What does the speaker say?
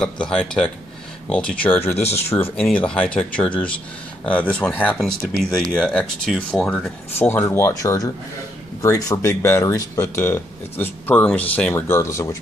Up the Hitec Multicharger. This is true of any of the Hitec chargers. This one happens to be the X2 400 watt charger. Great for big batteries, but this program is the same regardless of which